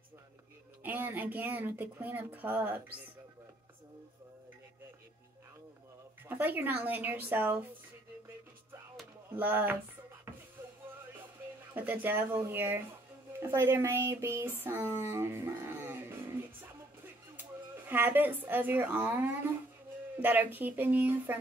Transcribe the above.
And again, with the Queen of Cups, I feel like you're not letting yourself love with the Devil here. I feel like there may be some habits of your own that are keeping you from